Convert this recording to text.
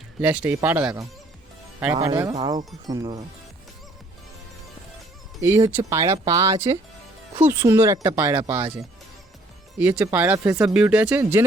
ল্যাসটা এই পাটা দেখাও, পায়রা পাটা দেখাও। পাও খুব সুন্দর। এই হচ্ছে পায়রা পা আছে, খুব সুন্দর একটা পায়রা পা আছে। এই হচ্ছে পায়রা face of beauty আছে। জেনে।